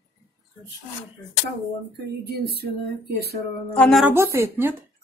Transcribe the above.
Колонка единственная Кесарова. Она работает, нет?